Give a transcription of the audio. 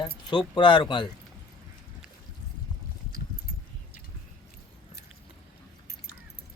சூப்பராக இருக்கும் அது.